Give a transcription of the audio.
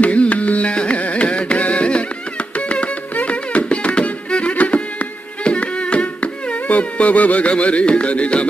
పప్ప గమరి సని.